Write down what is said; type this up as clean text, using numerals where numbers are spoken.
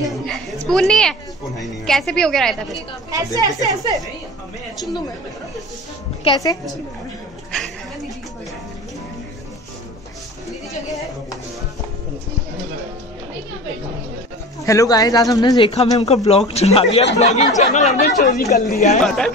Spoon नहीं है? Spoon है ही नहीं। कैसे भी हो गया रायता फिर? ऐसे ऐसे ऐसे चुन्नू में कैसे? हेलो गाइस, आज हमने रेखा मैम का ब्लॉग चला लिया, ब्लॉगिंग चैनल हमने चोरी कर लिया है।